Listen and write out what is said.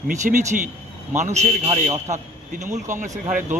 মিছিমিছি মানুষের ঘাড়ে, অর্থাৎ তৃণমূল কংগ্রেসের ঘাড়ে দোষ।